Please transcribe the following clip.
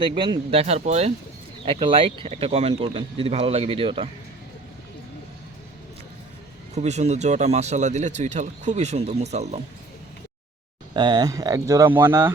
দেখবেন, দেখার পরে একটা লাইক একটা কমেন্ট করবেন যদি ভালো লাগে ভিডিওটা। খুবই সুন্দর জোড়াটা মাশাআল্লাহ দিলে চুইঠাল খুবই সুন্দর মুসালদম। এক জোড়া ময়না।